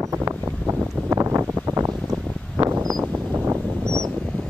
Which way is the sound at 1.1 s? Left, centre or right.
Right.